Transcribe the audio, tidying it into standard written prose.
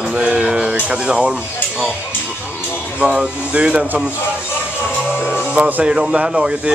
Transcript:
Katrineholm. Ja. Du är ju den som... Vad säger du om det här laget i